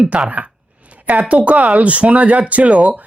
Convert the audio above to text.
তারা। এতকাল শোনা যাচ্ছিল।